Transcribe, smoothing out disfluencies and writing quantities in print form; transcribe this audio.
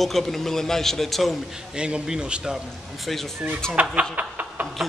Woke up in the middle of the night, so they told me, it ain't gonna be no stopping. I'm facing full tunnel vision. I'm getting